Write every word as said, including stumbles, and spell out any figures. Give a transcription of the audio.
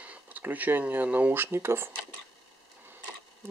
Подключение наушников.